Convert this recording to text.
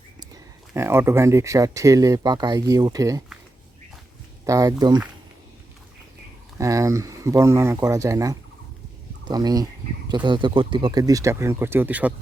Auto van rickshaw ঠেলে পাকায় গিয়ে ওঠে, তা একদম বর্ণনা করা যায় না। তো আমি যথাযথ কর্তৃপক্ষের দৃষ্টি আকর্ষণ করছি অতি সত্বর।